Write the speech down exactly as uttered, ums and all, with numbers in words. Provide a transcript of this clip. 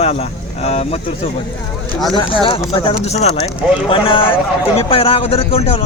आला मथुर सोबत. म्हणजे आता दुसरा झालाय, पण अं, तुम्ही पायरा अगोदरच करून ठेवला.